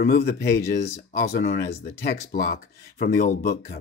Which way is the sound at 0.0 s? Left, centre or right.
Left.